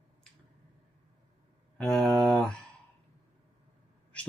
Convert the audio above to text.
Что